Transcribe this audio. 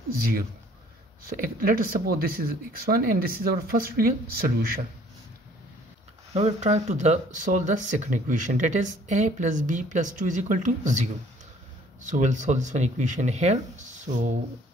0. So let us suppose this is x1 and this is our first real solution. Now we'll try to solve the second equation, that is a plus b plus 2 is equal to 0. So we'll solve this one equation here. So